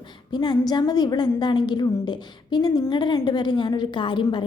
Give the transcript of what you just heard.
പിന്നെ അഞ്ചാമത് ഇവളെന്താണെങ്കിലും ഉണ്ട്. പിന്നെ നിങ്ങളുടെ രണ്ടുപേരെ ഞാനൊരു കാര്യം പറയാം.